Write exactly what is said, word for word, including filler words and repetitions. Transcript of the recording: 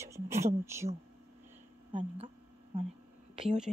지워진 것도 너무 귀여워. 아닌가? 아니, 비워져.